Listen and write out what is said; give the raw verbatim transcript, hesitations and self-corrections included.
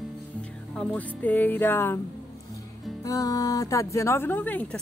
A mosteira ah, tá dezenove reais e noventa centavos.